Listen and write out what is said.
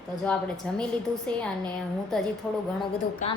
તો જો આપણે જમી લીધું છે અને હું તો હજી થોડું ઘણું બધું કામ.